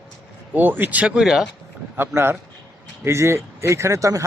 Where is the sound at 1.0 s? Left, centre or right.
Centre.